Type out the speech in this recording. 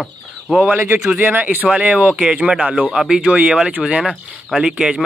वो वाले जो चूज़े हैं ना, इस वाले वो केज में डालो। अभी जो ये वाले चूज़े हैं ना वाली केज में।